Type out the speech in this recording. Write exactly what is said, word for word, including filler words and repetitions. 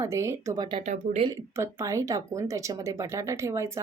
मध्ये तो बटाटा बुडेल इतपत पाणी टाकून त्याच्यामध्ये बटाटा ठेवायचा.